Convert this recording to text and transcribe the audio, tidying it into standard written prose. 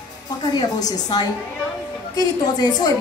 我佮你也无熟似，记你大济厝的。